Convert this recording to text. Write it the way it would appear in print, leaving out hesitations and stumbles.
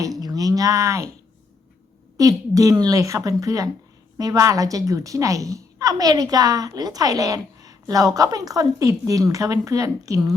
อยู่ง่ายๆ ติดดินเลยค่ะเพื่อนๆ ไม่ว่าเราจะอยู่ที่ไหน อเมริกาหรือไทยแลนด์ เราก็เป็นคนติดดินค่ะเพื่อนๆ กิน